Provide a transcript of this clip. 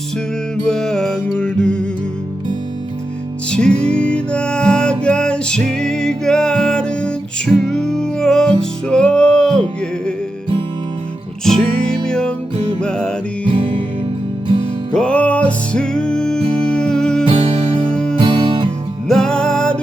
이슬방울들 지나간 시간은 추억 속에 묻히면 그만인 것을. 나는.